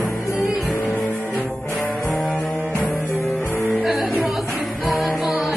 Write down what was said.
It was behind my